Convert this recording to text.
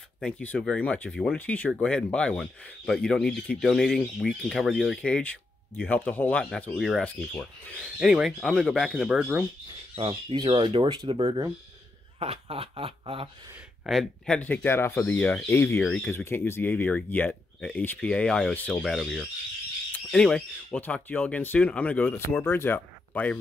Thank you so very much. If you want a t-shirt, go ahead and buy one, but you don't need to keep donating. We can cover the other cage. You helped a whole lot, and that's what we were asking for. Anyway, I'm going to go back in the bird room. These are our doors to the bird room. Ha ha ha ha. I had to take that off of the aviary because we can't use the aviary yet. HPAIO is still bad over here. Anyway, we'll talk to you all again soon. I'm going to go let some more birds out. Bye, everybody.